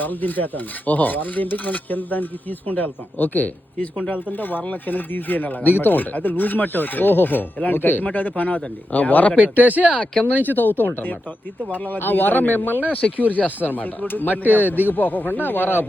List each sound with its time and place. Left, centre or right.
0.0 s filing: left
9.6 s speech: right
9.9 s speech: centre
10.4 s filing: left
14.4 s speech: right
14.8 s filing: left